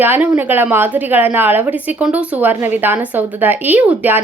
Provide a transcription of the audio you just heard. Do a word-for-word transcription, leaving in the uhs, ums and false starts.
ಉದ್ಯಾನವನಗಳ ಮಾದರಿಗಳನ್ನು ಅಳವಡಿಸಿಕೊಂಡು ಸುವರ್ಣ ವಿಧಾನಸೌಧದ ಈ ಉದ್ಯಾನ.